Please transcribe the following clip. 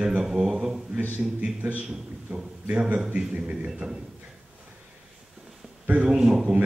Del lavoro le sentite subito, le avvertite immediatamente. Per uno come